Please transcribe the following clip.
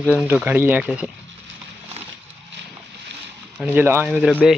મિત્રો ઘડી નાખે છે. અને જે આ મિત્રો બે.